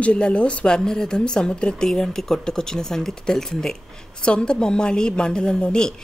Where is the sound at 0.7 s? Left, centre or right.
Centre.